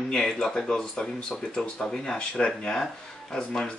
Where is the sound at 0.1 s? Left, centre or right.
Centre.